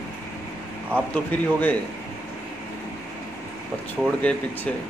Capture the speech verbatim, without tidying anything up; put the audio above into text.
आप तो फ्री हो गए, पर छोड़ गए पीछे।